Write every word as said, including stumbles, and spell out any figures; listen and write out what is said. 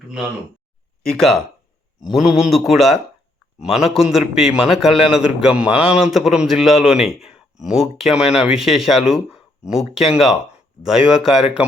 ఇక మునుముందు కూడా మన కుందుర్పి, మన కళ్యాణదుర్గం, మన అనంతపురం జిల్లాలోని ముఖ్యమైన విశేషాలు, ముఖ్యంగా దైవ కార్యక్రమం.